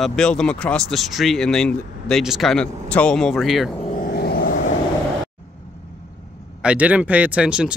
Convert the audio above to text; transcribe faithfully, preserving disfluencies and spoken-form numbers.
Build them across the street, and then they just kind of tow them over here. I didn't pay attention to